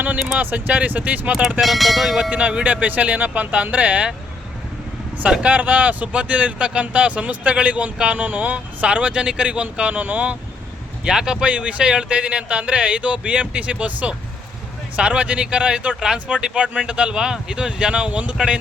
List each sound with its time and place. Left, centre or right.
0.3 s speech: right
1.6 s speech: centre
2.3 s speech: right
2.8 s speech: right
5.2 s speech: right
11.0 s speech: centre
11.4 s speech: right